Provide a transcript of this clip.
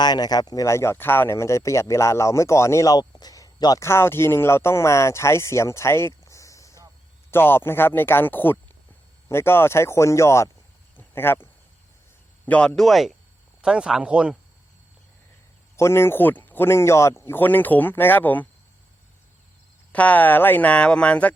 ได้นะครับ เวลาหยอดข้าวเนี่ยมันจะประหยัดเวลาเราเมื่อก่อนนี่เรา หยอดข้าวทีนึงเราต้องมาใช้เสียมใช้ จอบนะครับ ในการขุด แล้วก็ใช้คนหยอด นะครับ หยอดด้วย ทั้งสามคน คนหนึ่งขุด คนหนึ่งหยอด อีกคนหนึ่งถมนะครับผม ถ้าไร่นาประมาณสัก